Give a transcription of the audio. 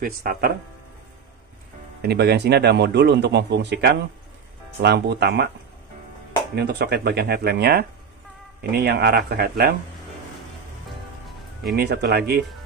Switch starter. Dan di bagian sini ada modul untuk memfungsikan lampu utama. Ini untuk soket bagian headlampnya. Ini yang arah ke headlamp. Ini satu lagi.